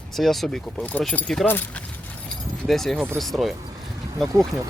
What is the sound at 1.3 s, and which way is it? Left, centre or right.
Speech, centre.